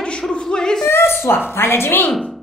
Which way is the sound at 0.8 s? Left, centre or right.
Left.